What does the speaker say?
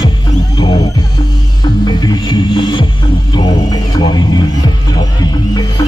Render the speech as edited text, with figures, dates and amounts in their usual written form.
Putro. This is Putro Waringin Jati.